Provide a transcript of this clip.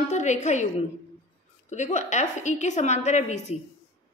रेखा युग्म, तो देखो FE के समांतर है BC।